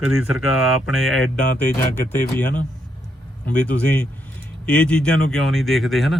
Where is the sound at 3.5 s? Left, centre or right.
Centre.